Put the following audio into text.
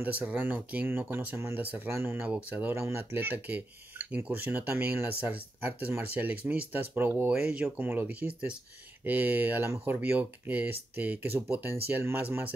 Amanda Serrano, ¿quién no conoce a Amanda Serrano? Una boxeadora, una atleta que incursionó también en las artes marciales mixtas, probó ello, como lo dijiste, a lo mejor vio que su potencial más.